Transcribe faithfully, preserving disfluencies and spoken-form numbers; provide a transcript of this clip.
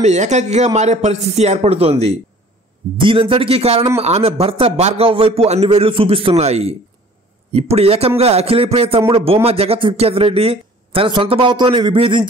ఏకాకిగా మారే పరిస్థితి ఏర్పడుతోంది. దీనంతటికీ కారణం ఆమె భర్త భార్గవ్ వైపు అన్ని వేళ్లు చూపిస్తున్నాయి. ఇప్పుడు ఏకంగా అఖిలప్రియ తమ్ముడు భూమా జగత్ విఖ్యాత్ రెడ్డి తన సొంత బావతోనే విభేదించి.